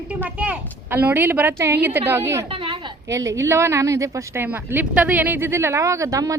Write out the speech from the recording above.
ಮತ್ತೆ. ಅಲ್ಲಿ ನೋಡಿ, ಇಲ್ಲಿ ಬರತ್ತೆ. ಹೆಂಗಿತ್ತು ಡಾಗಿ? ಎಲ್ಲಿ? ಇಲ್ಲವ, ನಾನು ಇದೇ first time. Lift ಅದು ಏನೇ ಇದ್ದಿದ್ದಿಲ್ಲಲ್ಲ ಅವಾಗ ದಮ್ಮ.